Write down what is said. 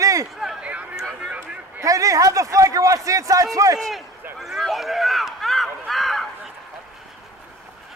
KD, have the flanker, watch the inside switch.